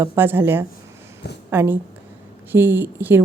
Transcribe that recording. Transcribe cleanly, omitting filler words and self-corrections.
गप्पा झाल्या आणि ही.